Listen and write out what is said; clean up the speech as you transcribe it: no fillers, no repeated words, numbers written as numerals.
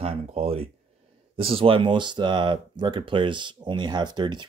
Time and quality. This is why most record players only have 33.